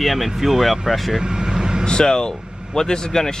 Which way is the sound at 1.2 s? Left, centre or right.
Right.